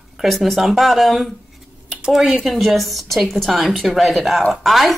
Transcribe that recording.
Christmas on bottom, or you can just take the time to write it out. I